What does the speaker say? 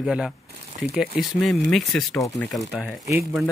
गला, ठीक है, इसमें मिक्स स्टॉक निकलता है। एक बंडल।